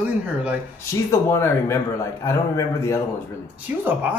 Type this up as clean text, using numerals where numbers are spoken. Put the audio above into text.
Her like she's the one I remember. Like I don't remember the other ones really. She was a boss.